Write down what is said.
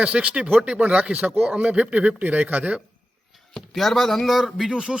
60-40 પણ રાખી શકો, અમે 50-50 રાખ્યા છે. ત્યારબાદ અંદર બીજું શું?